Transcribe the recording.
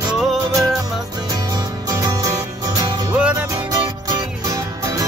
Over a muslin tree. You wanna be make believe.